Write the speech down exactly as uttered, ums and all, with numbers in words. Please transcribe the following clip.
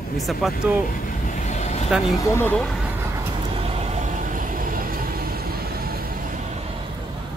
Mi zapato tan incómodo.